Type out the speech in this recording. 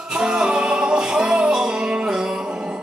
Oh, no.